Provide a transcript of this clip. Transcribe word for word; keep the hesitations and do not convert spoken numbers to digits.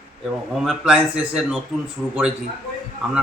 এবং হোম অ্যাপ্লায়েন্সেসের নতুন শুরু করেছি। আপনার।